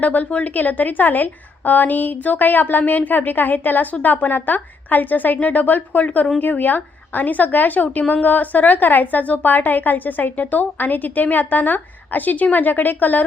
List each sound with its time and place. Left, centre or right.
0.0 s a woman's voice: left
0.5 s a woman's voice: left